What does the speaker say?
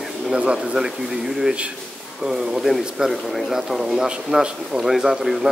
Мене звати Зелик Юрій Юрійович, один із перших організаторів, наш організаторів.